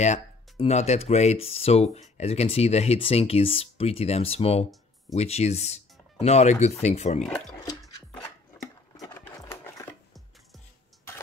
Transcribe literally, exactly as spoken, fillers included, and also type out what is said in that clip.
Yeah, not that great. So as you can see, the heatsink is pretty damn small, which is not a good thing for me.